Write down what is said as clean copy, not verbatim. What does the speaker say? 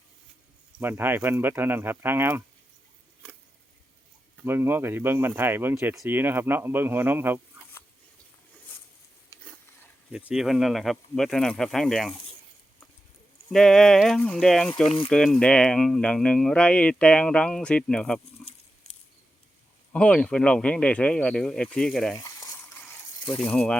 บันไทยเพิ่นเบิดเท่านั้นครับทางงาม เบิ้งหัวก็สิเบิ้งบันไทยเบิ้งเฉดสีนะครับเนาะเบิ้งหัวนมครับ เฉดสีเพิ่นนั่นแหละครับเบิดเท่านั้นครับทางแดง แดงแดงจนเกินแดงดังหนึ่งไรแตงรังสิตเนาะครับ โอ้ยเพิ่นร้องเพลงได้เสยว่าเดี๋ยว FC ก็ได้ เพื่อถึงหูว่า